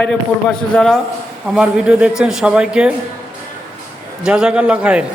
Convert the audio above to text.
বাইরে প্রবাসী যারা আমার ভিডিও দেখছেন সবাইকে জাজাকাল্লাহ খায়ের।